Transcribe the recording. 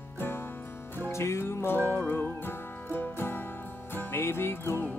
Tomorrow maybe go.